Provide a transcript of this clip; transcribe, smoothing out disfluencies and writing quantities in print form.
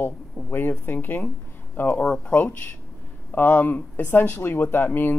Way of thinking or approach. Essentially what that means